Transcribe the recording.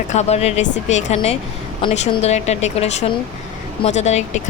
খাবারের রেসিপি। এখানে অনেক সুন্দর একটা ডেকোরেশন, মজাদার একটি।